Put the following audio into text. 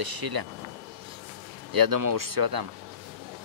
Тащили. Я думал, уж все там.